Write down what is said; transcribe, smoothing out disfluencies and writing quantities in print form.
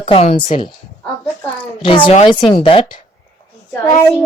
Council, Of the council. Rejoicing that Rejoicing.